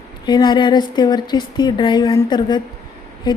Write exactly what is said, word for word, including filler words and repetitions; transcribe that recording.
येणाऱ्या रस्त्यावरचीच ती ड्राईव्ह अंतर्गत.